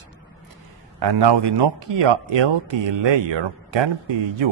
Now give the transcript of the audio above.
And now the Nokia LTE layer can be